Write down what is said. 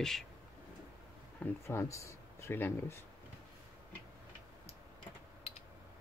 And France, three languages.